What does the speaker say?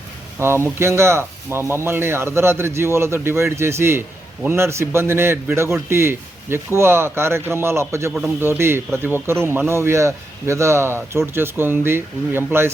ముఖ్యంగా మమ్మల్ని అర్ధరాత్రి జీవోలతో డివైడ్ చేసి ఉన్న సిబ్బందినే విడగొట్టి ఎక్కువ కార్యక్రమాలు అప్పచెప్పడంతో ప్రతి ఒక్కరూ మనోవ్యధ చోటు చేసుకుంది ఎంప్లాయీస్.